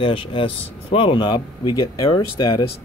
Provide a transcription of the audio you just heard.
S throttle knob, we get error status.